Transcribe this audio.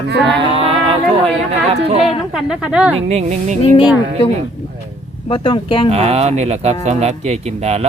สวัสดีค่ะ เอาโทษ เลยนะคะ นะครับ จือเลขน้ำกันนะคะเด้อ นิ่งนิ่งนิ่งนิ่ง นิ่งๆจุงบ่ต้องแกล้งหา อ้าวนี่แหละครับสำหรับเจจินดา